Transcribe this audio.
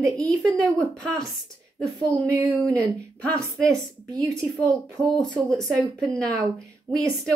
That even though we're past the full moon and past this beautiful portal that's open now, we are still